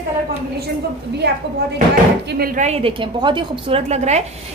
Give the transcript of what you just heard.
Colour combination को भी आपको बहुत एक बार हटके मिल रहा है। ये देखें बहुत ही खूबसूरत लग रहा है।